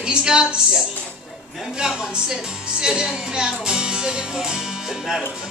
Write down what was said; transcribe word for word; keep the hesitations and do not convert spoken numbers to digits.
He's got, we've got one, Sid, Sid and Madeline, Sid and who? Sid and Madeline.